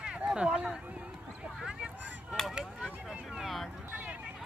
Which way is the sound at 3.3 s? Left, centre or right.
Centre.